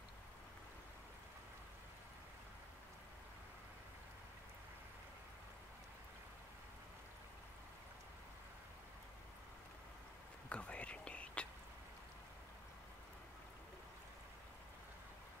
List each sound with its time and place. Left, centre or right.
10.5 s whispering: centre